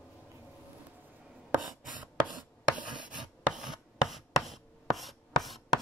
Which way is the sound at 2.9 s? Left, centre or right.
Right.